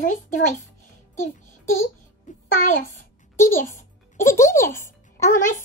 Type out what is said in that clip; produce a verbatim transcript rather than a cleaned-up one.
Devious. Devious. D. Devious. Devious. Is it devious? Oh, am I